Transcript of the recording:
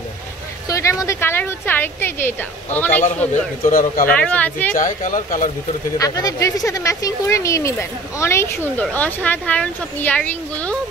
তো এটার মধ্যে কালার হচ্ছে আরেকটাই, যে এটা অনেক সুন্দর। ভিতরে আরো কালার আছে, যদি চায় কালার ভিতরে থেকে আপনাদের ড্রেসের সাথে ম্যাচিং করে নিয়ে নেবেন। অনেক সুন্দর অসাধারণ সব ইয়াররিং গুলো।